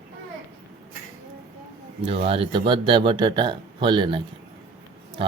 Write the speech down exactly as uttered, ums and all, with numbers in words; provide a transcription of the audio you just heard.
જો આ રીતે બધા બટેટા ફોલી નાખ્યા.